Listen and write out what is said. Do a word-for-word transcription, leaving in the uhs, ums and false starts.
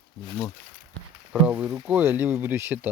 Візьму правою рукою, а лівою буду считати.